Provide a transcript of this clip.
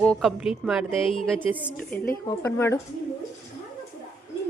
Complete ಮಾಡಿದೆ ಈಗ just. ಎಲ್ಲಿ ಓಪನ್ ಮಾಡು.